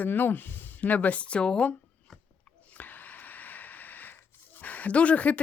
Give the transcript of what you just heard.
Ну, не без цього. Дуже хитрі.